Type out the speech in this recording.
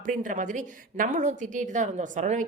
அப்படின்ற மாதிரி நம்மளும் திட்டிட்டு தான் இருந்தோம். சரவணன்.